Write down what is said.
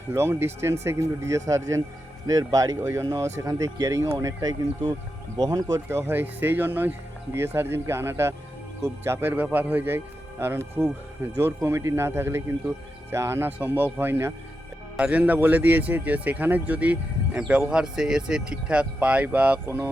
Long ডিস্টেন্সে কিন্তু DJ সার্জেনের বাড়ি, ওই জন্য সেখান থেকে কেয়ারিংও অনেকটাই কিন্তু বহন করতে হয়। সেই জন্যই ডিজে সার্জেনকে আনাটা খুব চাপের ব্যাপার হয়ে যায়, কারণ খুব জোর কমিটি না থাকলে কিন্তু সে আনা সম্ভব হয় না। সার্জেনদা বলে দিয়েছে যে সেখানে যদি ব্যবহার সে এসে ঠিকঠাক পায় বা কোনো।